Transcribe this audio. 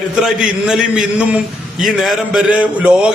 ചരിത്രമായിട്ട് ഇന്നലെയും ഇന്നും ഈ നേരം വരെ ലോക.